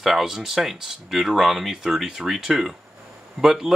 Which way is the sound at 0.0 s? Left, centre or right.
Centre.